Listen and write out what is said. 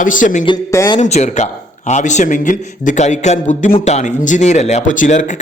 ആവശ്യമെങ്കിൽ തേനും ചേർക്കാം. ആവശ്യമെങ്കിൽ ഇത് കഴിക്കാൻ ബുദ്ധിമുട്ടാണ്, ഇഞ്ചിനീരല്ലേ, അപ്പോൾ ചിലർക്ക്.